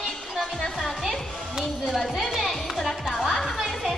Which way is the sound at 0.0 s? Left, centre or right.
Centre.